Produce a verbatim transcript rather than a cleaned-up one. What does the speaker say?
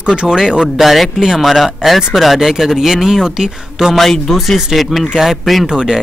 को छोड़े और डायरेक्टली हमारा एल्स पर आ जाए कि अगर ये नहीं होती तो हमारी दूसरी स्टेटमेंट क्या है, प्रिंट हो जाए।